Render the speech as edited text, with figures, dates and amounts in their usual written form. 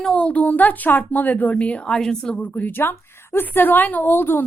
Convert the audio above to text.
Olduğunda çarpma ve bölmeyi ayrıntılı vurgulayacağım. Üstler aynı olduğunda.